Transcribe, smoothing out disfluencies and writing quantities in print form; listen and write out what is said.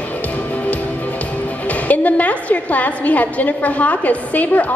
In the master class, we have Jennifer Hawk as Saber.